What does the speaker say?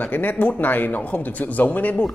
Là cái nét bút này nó cũng không thực sự giống với nét bút.